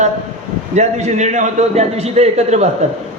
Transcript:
ज्या दिवशी निर्णय होतो त्या दिवशी ते एकत्र बसतात.